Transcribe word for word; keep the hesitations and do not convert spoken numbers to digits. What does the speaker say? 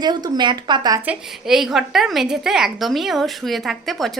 যেহেতু ম্যাট পাতা আছে, এই ঘরটার মেঝেতে একদমই ও শুয়ে থাকতে পছন্দ।